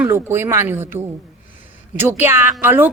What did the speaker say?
લોકોએ માન્યું હતું. જો કે આ અલૌકિક.